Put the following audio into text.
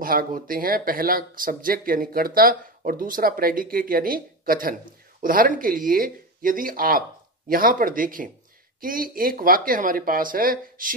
भाग होते हैं, पहला सब्जेक्ट यानी कर्ता और दूसरा प्रेडिकेट यानी कथन। उदाहरण के लिए यदि आप यहां पर देखें कि एक वाक्य हमारे पास है,